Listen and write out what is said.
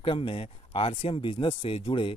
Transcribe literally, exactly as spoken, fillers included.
कार्यक्रम में R C M business से जुड़े।